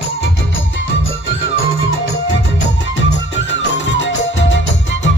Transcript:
(no speech)